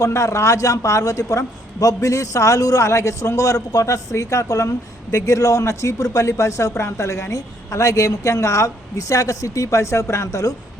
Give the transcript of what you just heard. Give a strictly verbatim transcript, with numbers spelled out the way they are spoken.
కొండ, రాజాం, పార్వతీపురం, బొబ్బిలి, సాలూరు, అలాగే శృంగవరపుకోట, శ్రీకాకుళం దగ్గరలో ఉన్న చీపురుపల్లి పరిసర ప్రాంతాలు కానీ, అలాగే ముఖ్యంగా విశాఖ సిటీ పరిసర ప్రాంతాలు.